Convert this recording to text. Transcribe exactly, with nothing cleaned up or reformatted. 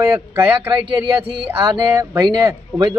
કયા ક્રાઇટેરિયાથી આને ભાઈને ઉમેદવાર?